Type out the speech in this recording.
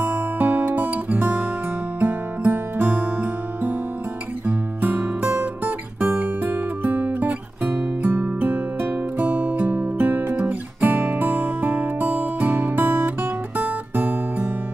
(no speech)